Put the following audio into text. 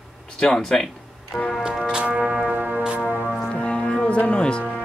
Still insane. What the hell is that noise?